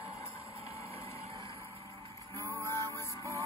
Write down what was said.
No, I was born.